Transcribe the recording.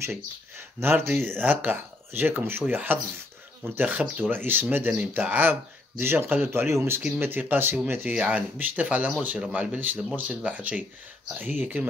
شيء. نهار اللي هكا جاكم شوية حظ وانتخبتوا رئيس مدني نتاع عام، déjà انقلبتوا عليه، مسكين مات يقاسي ومات يعاني. مش تدافع على مرسي، ما على باليش مرسي ولا حتى شيء. هي كلمة.